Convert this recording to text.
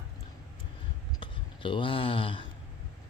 หรือว่า